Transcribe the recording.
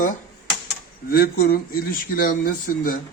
Rekorun ilişkilenmesinde.